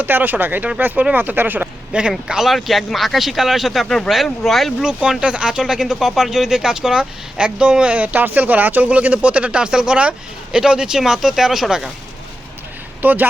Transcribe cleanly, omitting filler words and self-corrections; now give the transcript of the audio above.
1300 টাকা। এটার প্রাইস পড়বে মাত্র 1300 টাকা। দেখেন কালার কি, একদম আকাশি কালারের সাথে আপনার royal royal blue contrast, আঁচলটা কিন্তু কপার জরি দিয়ে কাজ করা, একদম টার্সেল করা, আঁচলগুলো কিন্তু প্রত্যেকটা টার্সেল করা। এটাও দিচ্ছি মাত্র 1300 টাকা। তো।